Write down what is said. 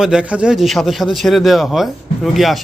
দেখা যায় যে সাথে সাথে ছেড়ে দেওয়া হয়, রোগী আসে।